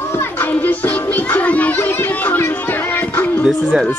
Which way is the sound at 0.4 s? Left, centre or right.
Left.